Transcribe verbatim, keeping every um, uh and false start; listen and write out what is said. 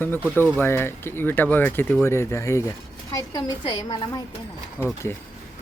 तुम्ही कुठं उभा आहे की विटा बघा किती वर येत्या. हे घ्या. हाईट कमीच आहे, मला माहिती आहे ना. ओके.